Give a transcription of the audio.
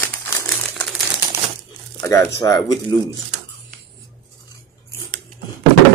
I gotta try it with the noodles.